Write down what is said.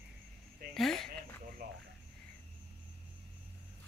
นะ แม่เหมือนโดนหลอกอะ